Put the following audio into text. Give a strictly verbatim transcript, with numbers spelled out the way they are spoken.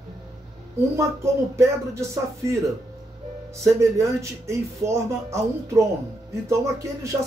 Uma como pedra de safira, semelhante em forma a um trono. Então aqui ele já